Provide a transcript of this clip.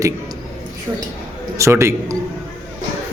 ঠিক। সঠিক। সঠিক।